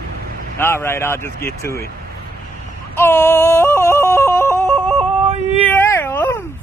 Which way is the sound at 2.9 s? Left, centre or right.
Left.